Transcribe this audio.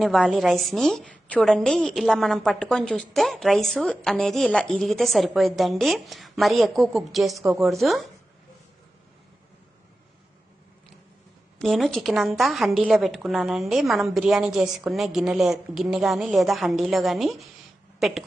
ఇవ్వాలి రైస్ని. చూడండి, ఇలా మనం పట్టుకొని చూస్తే రైసు అనేది ఇలా ఇరిగితే సరిపోయిద్దండి. మరీ ఎక్కువ కుక్ చేసుకోకూడదు. నేను చికెన్ అంతా హండీలో పెట్టుకున్నానండి. మనం బిర్యానీ చేసుకునే గిన్నె కానీ లేదా హండీలో కానీ పెట్టుకో.